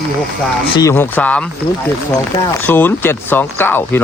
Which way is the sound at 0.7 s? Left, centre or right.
Centre.